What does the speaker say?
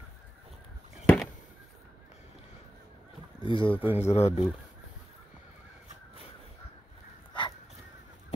These are the things that I do.